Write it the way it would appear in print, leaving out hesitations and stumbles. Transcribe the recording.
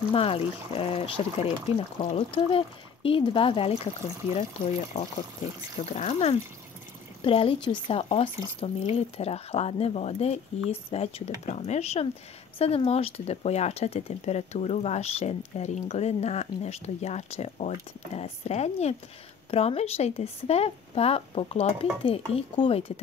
Malih šargarepina kolutove i 2 velika krompira, to je oko 500 grama. Preliću sa 800 ml hladne vode i sve ću da promešam. Sada možete da pojačate temperaturu vaše ringle na nešto jače od srednje. Promešajte sve pa poklopite i kuvajte.